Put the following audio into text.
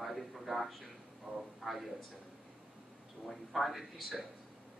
By the production of IL-17. So when you find the T cells,